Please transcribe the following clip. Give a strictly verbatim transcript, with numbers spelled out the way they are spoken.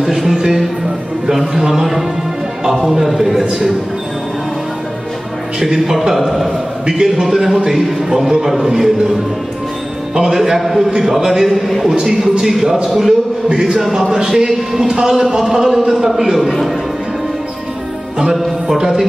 শুনতে গানটা আমার আপনার হয়ে গেছে। সেদিন হঠাৎ বিকেল হতে না হতেই অন্ধকার ঘনিয়ে এলো। আমাদের এক প্রতি বাগানের কচি কচি গাছগুলো ভেজা বাতাসে উথাল পাথাল হতে থাকলো। আমার হঠাৎই।